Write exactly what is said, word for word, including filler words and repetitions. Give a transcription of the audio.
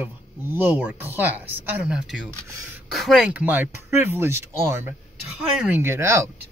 Lower class. I don't have to crank my privileged arm, tiring it out.